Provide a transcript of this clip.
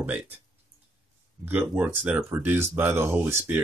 Good works that are produced by the Holy Spirit.